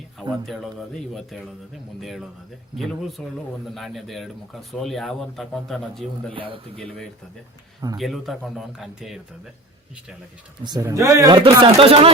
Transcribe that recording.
ಅವತ್ತು ಹೇಳೋದದೇ, ಇವತ್ತು ಹೇಳೋದದೇ, ಮುಂದೆ ಹೇಳೋದದೇ. ಗೆಲುವು ಸೋಲು ಒಂದು ನಾಣ್ಯದ ಎರಡು ಮುಖ. ಸೋಲು ಯಾವನ್ ತಕೊಂತಾನ ಜೀವನದಲ್ಲಿ ಯಾವತ್ತು ಗೆಲುವೇ ಇರ್ತದೆ. ಗೆಲುವು ತಗೊಂಡವನ್ಗೆ ಅಂತ್ಯ ಇರ್ತದೆ. ಇಷ್ಟ ಹೇಳಕ್ ಇಷ್ಟ. ಸರಿ, ವರ್ತೂರ್ ಸಂತೋಷ ಅಣ್ಣ.